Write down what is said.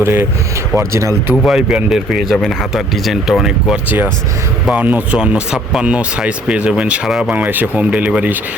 Original Dubai ব্র্যান্ডের পেয়ে যাবেন। হাতার ডিজাইনটা অনেক গর্জিয়াস। 52, 54, 56 সাইজ পেয়ে যাবেন। সারা বাংলাদেশে হোম ডেলিভারি।